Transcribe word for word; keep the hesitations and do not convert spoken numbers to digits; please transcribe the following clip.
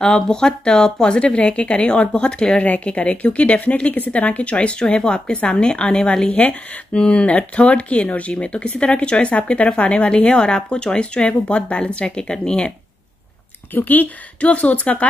बहुत पॉजिटिव रह के करें और बहुत क्लियर रह के करें, क्योंकि डेफिनेटली किसी तरह की चॉइस जो है वो आपके सामने आने वाली है थर्ड की एनर्जी में। तो किसी तरह की चॉइस आपकी तरफ आने वाली है और आपको चॉइस जो है वो बहुत बैलेंस रह के करनी है, क्योंकि two of swords का कार्ड।